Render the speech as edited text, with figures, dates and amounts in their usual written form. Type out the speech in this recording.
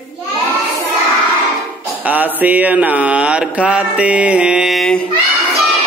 आ से अनार खाते हैं।